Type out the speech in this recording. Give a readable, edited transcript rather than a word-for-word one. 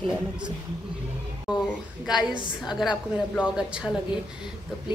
अलग से। तो गाइज़ अगर आपको मेरा ब्लॉग अच्छा लगे तो प्लीज़।